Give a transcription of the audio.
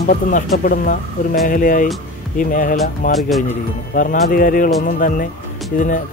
സമ്പത്ത് നഷ്ടപ്പെടുന്ന ഒരു മേഖലയായി ഈ മേഖല മാറിക്കഴിഞ്ഞിരിക്കുന്നു. ഭരണാധികാരികളൊന്നും തന്നെ ഇതിന്.